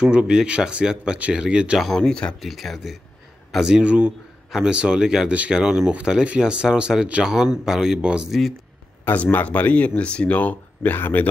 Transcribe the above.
رو به یک شخصیت و چهره جهانی تبدیل کرده. از این رو همه ساله گردشگران مختلفی از سراسر جهان برای بازدید از مقبره ابن سینا به همدان.